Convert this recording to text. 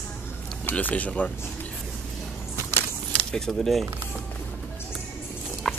The fish alert. Picks of the day.